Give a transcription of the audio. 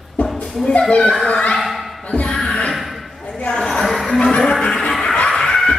ไม่เคยเห็นเลย สัญญาหาย สัญญาหาย